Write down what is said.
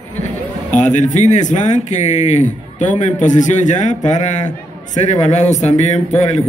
A Delfines van que tomen posición ya para ser evaluados también por el